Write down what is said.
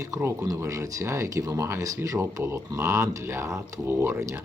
Крок у нове життя, який вимагає свіжого полотна для творення.